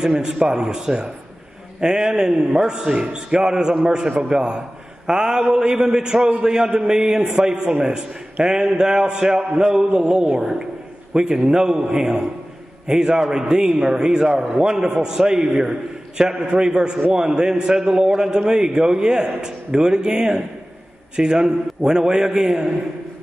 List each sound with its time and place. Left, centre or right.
0.0 s a man's voice: centre